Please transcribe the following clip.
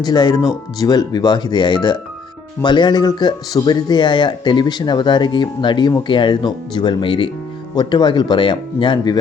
ായിരുന്നു ജുവൽ വിവാഹിതയായത്. മലയാളികൾക്ക് സുപരിചിതയായ television അവതാരകയും നടിയുമൊക്കെയായിരുന്നു Jual Mary. ഒറ്റവാക്കിൽ പറയാം, ഞാൻ.